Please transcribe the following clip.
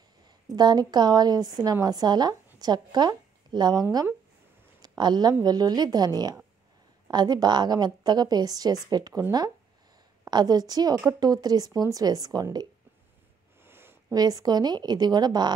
దానికి కావాల్సిన మసాలా చెక్క, లవంగం, అల్లం, వెల్లుల్లి, ధనియా. అది బాగా మెత్తగా పేస్ట్ చేసి పెట్టుకున్న అది వచ్చి ఒక 2-3 స్పూన్స్ వేసుకోండి. వేసుకొని ఇది కూడా బాగా.